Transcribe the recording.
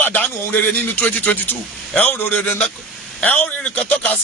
Pàdánù ohun rere nínú 2022, ẹ ó rere, ẹ ó rí nǹkan tọ́ka sí.